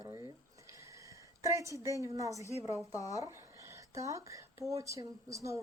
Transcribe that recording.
Третій день в нас Гібралтар. Так, потім знову.